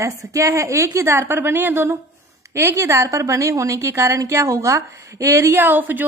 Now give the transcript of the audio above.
S क्या है, एक ही आधार पर बने हैं दोनों, एक ही आधार पर बने होने के कारण क्या होगा, एरिया ऑफ जो।